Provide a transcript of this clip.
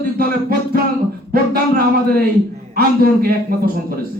দলের প্রধানরা আমাদের এই আন্দোলনকে একমত পোষণ করেছে।